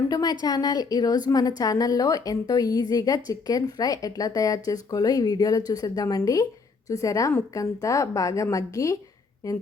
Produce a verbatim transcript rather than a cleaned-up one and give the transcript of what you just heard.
To my channel. ఈరోజు మన ఛానల్లో ఎంతో ఈజీగా చికెన్ ఫ్రై ఎట్లా తయారు చేసుకోవాలో ఈ వీడియోలో చూసేద్దామండి. చూసారా, ముక్కంతా బాగా మగ్గి.